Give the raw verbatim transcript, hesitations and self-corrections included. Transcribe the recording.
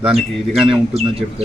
దానికి ఇదిగానే ఉంటుందని చెప్పి.